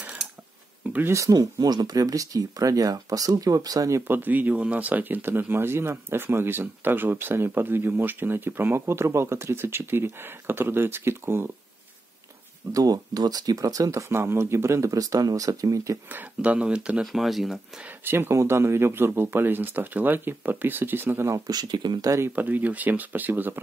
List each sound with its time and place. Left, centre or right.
0.8 s a sound: right
1.1 s speech: right
4.1 s speech: right
12.7 s speech: right
16.3 s speech: centre
17.0 s speech: centre
17.8 s speech: right
21.5 s speech: right
22.3 s speech: right